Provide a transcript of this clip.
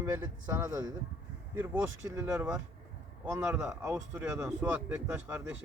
Belli sana da dedim. Bir bozkirliler var. Onlar da Avusturya'dan Suat Bektaş kardeşim.